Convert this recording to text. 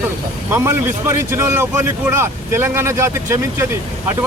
మమ్మల్ని విస్మరించిన వాళ్ళని కూడా తెలంగాణ జాతి క్షమించేది. అటువంటి.